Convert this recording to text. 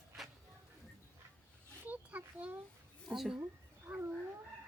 কি থাকে? আলু।